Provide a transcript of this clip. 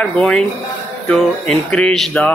Are going to increase the